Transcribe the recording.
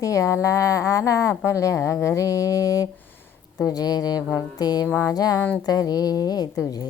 आला आला आपल्या घरी. तुझे रे भक्ती माझ्या अंतरी, तुझे.